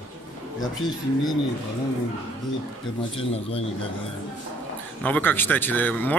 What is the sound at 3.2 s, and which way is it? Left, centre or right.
Speech, centre.